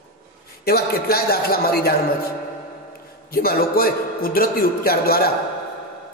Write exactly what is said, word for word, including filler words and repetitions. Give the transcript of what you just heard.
એવા કેટલાય દાખલા મારી જાણમાં છે જેમાં લોકોએ કુદરતી ઉપચાર દ્વારા.